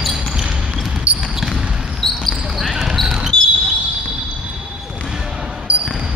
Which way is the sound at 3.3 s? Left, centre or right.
Left.